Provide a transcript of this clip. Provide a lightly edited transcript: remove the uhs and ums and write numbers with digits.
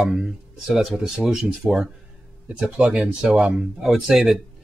So that's what the solution's for. It's a plugin. So I would say that.